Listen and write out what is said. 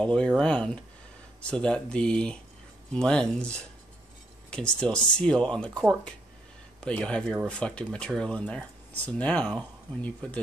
All the way around so that the lens can still seal on the cork, but you'll have your reflective material in there. So now when you put